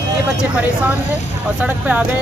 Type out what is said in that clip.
ये बच्चे परेशान हैं और सड़क पे आ गए।